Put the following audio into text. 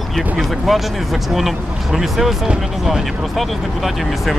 Який закладений законом про місцеве самоврядування, про статус депутатів місцевих.